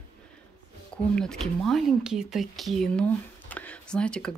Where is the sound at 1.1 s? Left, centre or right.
Centre.